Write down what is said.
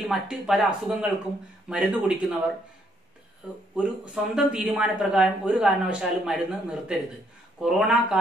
മറ്റ് പല അസുഖങ്ങൾക്കും മരുന്ന് കുടിക്കുന്നവർ ഒരു സ്വന്തം തീരുമാനപ്രകാരം ഒരു കാരണവശാലും മരുന്ന് നിർത്തരുത്. കൊറോണ.